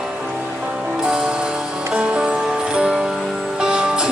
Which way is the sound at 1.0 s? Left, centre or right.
Centre.